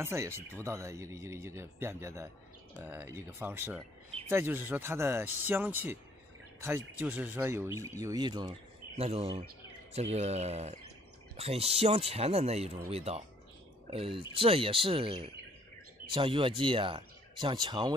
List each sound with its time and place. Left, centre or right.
0.0 s speech: centre